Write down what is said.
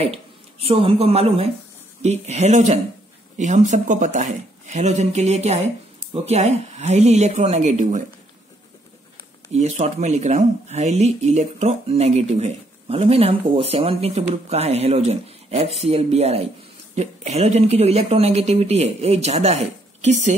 Right. सो हमको मालूम है कि हेलोजन, ये हम सबको पता है, हेलोजन के लिए क्या है, वो क्या है, हाईली इलेक्ट्रोनेगेटिव है। ये शॉर्ट में लिख रहा हूं, हाईली इलेक्ट्रोनेगेटिव है, मालूम है ना हमको, वो 17th group का है halogen FClBri। जो हेलोजन की जो इलेक्ट्रोनेगेटिविटी है ये ज्यादा है, किससे?